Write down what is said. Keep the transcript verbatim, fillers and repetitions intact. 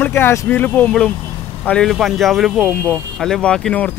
നമ്മൾ കാശ്മീരിൽ പോകുമ്പോഴും അല്ലെങ്കിൽ പഞ്ചാബിൽ പോകുമ്പോൾ അല്ലെങ്കിൽ ബാക്കി നോർത്ത്.